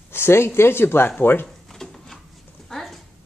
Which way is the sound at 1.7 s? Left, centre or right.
Centre.